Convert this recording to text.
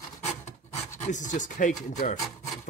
This is just caked in dirt.